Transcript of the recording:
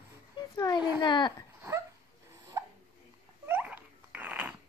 You smiling at?